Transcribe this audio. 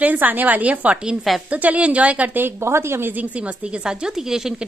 Friends आने वाली है 14 फेब, तो चलिए एंजॉय करते हैं एक बहुत ही अमेजिंग सी मस्ती के साथ ज्योति क्रिएशन के।